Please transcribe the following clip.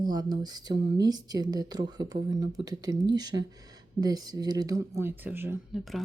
Ладно, ось в цьому місці, де трохи повинно бути темніше, десь віридон. Ой, це вже неправильно.